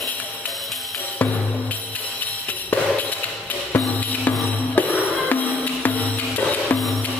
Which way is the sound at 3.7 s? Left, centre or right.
Left.